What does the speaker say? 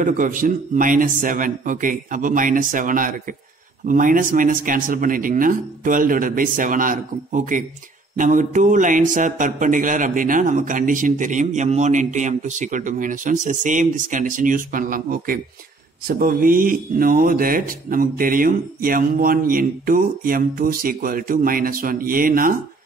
Coefficient -7. Okay, அப்போ minus செவனாக இருக்குது. அப்போ minus minus cancel பண்ணிட்டீங்கன்னா 12 டிவைடட் பை செவனாக இருக்கும். ஓகே, நமக்கு two lines are perpendicular அப்படின்னா நமக்கு கண்டிஷன் தெரியும், m1 into m2 equal to -1. So same this condition use பண்ணலாம். ஓகே, ஸோ இப்போ we know that நமக்கு தெரியும் m1 into m2 equal to -1. ஏன்னா